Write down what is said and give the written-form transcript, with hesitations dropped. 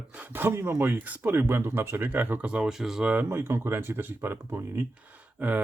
Pomimo moich sporych błędów na przebiegach, okazało się, że moi konkurenci też ich parę popełnili.